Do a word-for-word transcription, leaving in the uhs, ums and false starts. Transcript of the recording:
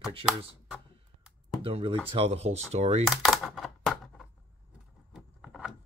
Pictures don't really tell the whole story.